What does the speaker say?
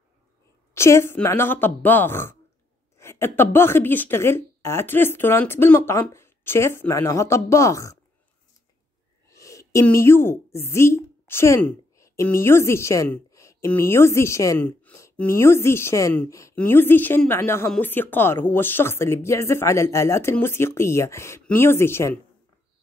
Chef معناها طباخ. الطباخ بيشتغل at restaurant بالمطعم. Chef معناها طباخ. Musician، musician، musician، musician، musician معناها موسيقار، هو الشخص اللي بيعزف على الآلات الموسيقية. Musician.